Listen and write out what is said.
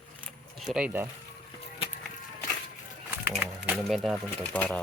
Zoraida. Oh, binibenta natin to para